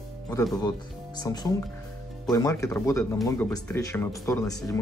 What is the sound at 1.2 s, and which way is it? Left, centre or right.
Speech, centre.